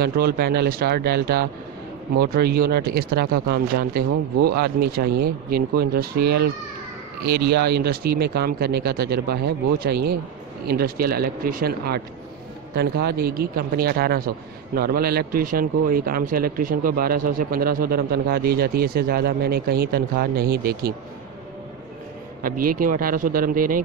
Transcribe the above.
Control panel, star delta, motor unit, इस तरह का काम जानते हों, वो आदमी चाहिए। जिनको industrial area, industry में काम करने का तजर्बा है, वो चाहिए। इंडस्ट्रियल इलेक्ट्रिशियन 8, तनख्वाह देगी कंपनी 1800। नॉर्मल इलेक्ट्रिशियन को, एक आम से इलेक्ट्रिशियन को 1200 से 1500 दरम तनख्वाह दी जाती है, इससे ज़्यादा मैंने कहीं तनख्वाह नहीं देखी। अब ये क्यों 1800 दरम दे रहे हैं?